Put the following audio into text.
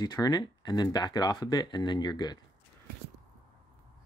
You turn it and then back it off a bit, and then you're good.